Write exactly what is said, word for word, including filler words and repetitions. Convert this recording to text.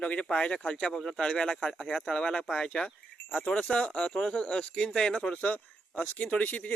डॉगीच्या पायाच्या खालच्या बाजूला, तळव्याला, खा ह्या तळव्याला पायाच्या अ, थोडंसं अ, थोडंसं स्किनचं आहे ना, थोडंसं स्किन थोडीशी तिची.